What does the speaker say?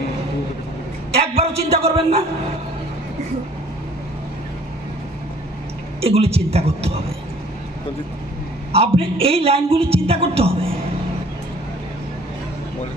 একবারও চিন্তা করবেন না? এগুলি চিন্তা করতে হবে। আপনি এই লাইনগুলি চিন্তা করতে হবে।